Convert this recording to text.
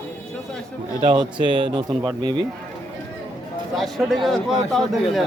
এটা হচ্ছে নতুন পাট মেবি। 400 টাকা তাও দিলে।